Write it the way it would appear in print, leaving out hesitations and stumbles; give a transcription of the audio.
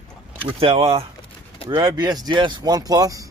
With our Ryobi SDS 1 Plus.